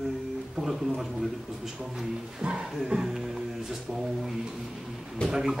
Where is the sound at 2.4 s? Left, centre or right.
Centre.